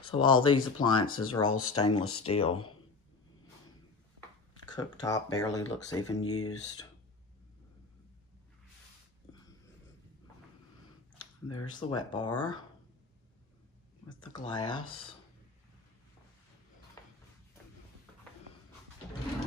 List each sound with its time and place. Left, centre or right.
0.1 s speech: centre
1.7 s speech: left
2.2 s speech: centre
4.6 s speech: centre
6.2 s speech: left
9.3 s wheeze: centre
11.4 s speech: centre
14.0 s speech: centre
17.0 s a sound: centre